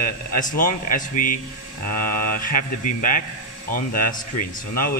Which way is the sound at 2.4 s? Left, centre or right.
Left.